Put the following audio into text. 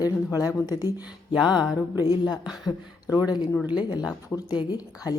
ಒಂದು ಹೊಳ್ಯಾಗ ಕುಂತೈತಿ, ಯಾರೊಬ್ರು ಇಲ್ಲ ರೋಡಲ್ಲಿ. ನೋಡ್ರಿ, ಎಲ್ಲ ಪೂರ್ತಿಯಾಗಿ ಖಾಲಿ.